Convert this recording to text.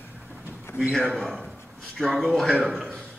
We have a struggle ahead of us.